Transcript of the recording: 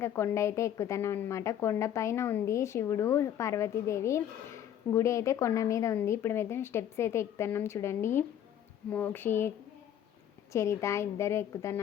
ఇంకా కొండ అయితే ఎక్కుతున్నాం అనమాట. కొండ పైన ఉంది శివుడు, పార్వతీదేవి గుడి అయితే కొండ మీద ఉంది. ఇప్పుడు అయితే స్టెప్స్ అయితే ఎక్కుతున్నాం చూడండి. మోక్షి, చరిత ఇద్దరు ఎక్కుతున్నారు.